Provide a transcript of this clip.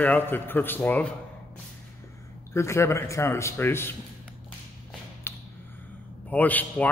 Layout that cooks love. Good cabinet and counter space. Polished block.